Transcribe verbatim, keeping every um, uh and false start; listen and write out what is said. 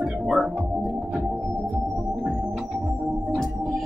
Good work.